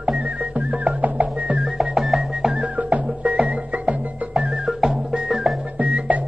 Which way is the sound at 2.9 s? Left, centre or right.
Right.